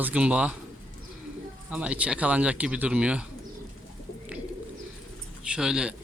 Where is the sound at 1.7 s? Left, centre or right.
Centre.